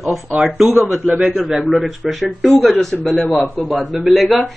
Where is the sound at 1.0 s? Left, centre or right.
Right.